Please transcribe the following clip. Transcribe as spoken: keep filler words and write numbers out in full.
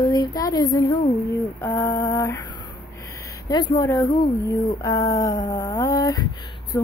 Believe that isn't who you are. There's more to who you are. So.